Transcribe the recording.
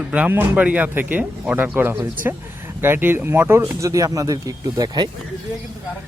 ব্রাহ্মণবাড়িয়া থেকে অর্ডার করা হয়েছে। গাড়িটির মোটর যদি আপনাদেরকে একটু দেখাই।